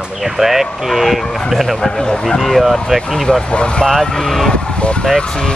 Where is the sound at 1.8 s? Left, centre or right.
Centre.